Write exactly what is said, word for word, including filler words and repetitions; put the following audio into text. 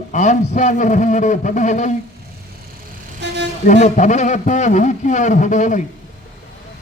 Armstrong அவர்களுடைய படுகொலை இந்த தமிழகத்தை உலுக்கிய ஒரு படுகொலை.